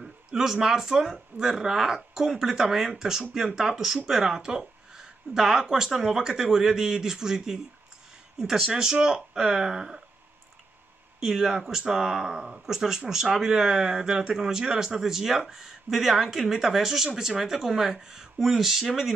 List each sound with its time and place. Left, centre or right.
0.0 s speech: centre
11.1 s speech: centre